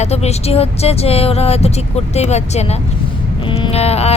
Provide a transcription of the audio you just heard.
এত বৃষ্টি হচ্ছে যে ওরা হয়তো ঠিক করতেই পারছে না। আর।